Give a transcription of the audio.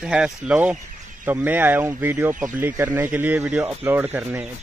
है स्लो, तो मैं आया हूँ वीडियो पब्लिक करने के लिए, वीडियो अपलोड करने।